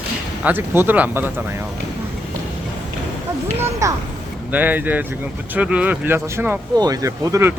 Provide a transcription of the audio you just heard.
아직 보드를 안 받았잖아요. 아, 눈 온다. 네, 이제 지금 부츠를 빌려서 신었고 이제 보드를 또.